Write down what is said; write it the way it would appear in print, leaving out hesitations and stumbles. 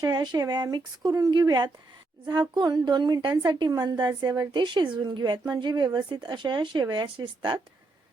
या शेवया मिक्स करून घेऊयात. झाकून 2 मिनिटांसाठी मंद आचेवरती शिजवून घेऊयात, म्हणजे व्यवस्थित अशा या शेवया शिजतात.